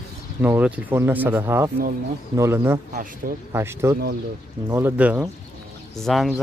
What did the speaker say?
Номери телефон 907 09 80 80 02. Занг.